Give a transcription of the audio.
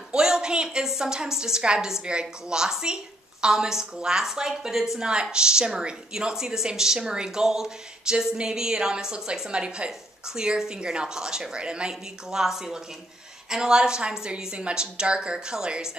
Oil paint is sometimes described as very glossy, almost glass-like, but it's not shimmery. You don't see the same shimmery gold, just maybe it almost looks like somebody put clear fingernail polish over it. It might be glossy looking. And a lot of times they're using much darker colors.